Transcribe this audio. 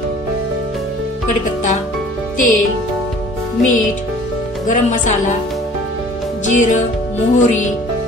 कढीपत्ता, तेल, मीठ, गरम मसाला, जिरं, मोहरी.